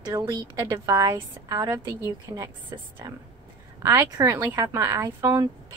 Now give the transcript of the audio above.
Delete a device out of the Uconnect system. I currently have my iPhone.